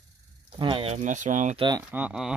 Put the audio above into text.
I'm not gonna mess around with that.